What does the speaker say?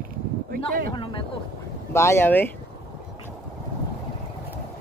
No, eso no me gusta. Vaya, ve.